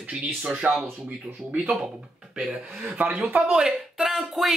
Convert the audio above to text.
Ci dissociamo subito subito, proprio per fargli un favore. Tranquillo.